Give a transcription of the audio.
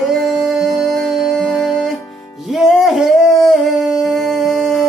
Yeah.